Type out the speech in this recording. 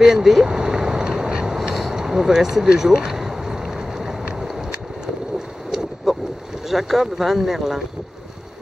Airbnb. On va rester 2 jours. Bon, Jacob Van Merlen.